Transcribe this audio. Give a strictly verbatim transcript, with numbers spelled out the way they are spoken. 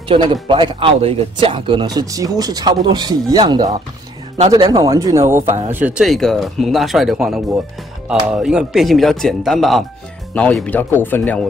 就那个 Black Out 的一个价格呢，是几乎是差不多是一样的啊。那这两款玩具呢，我反而是这个萌大帅的话呢，我呃因为变形比较简单吧啊，然后也比较够分量，我。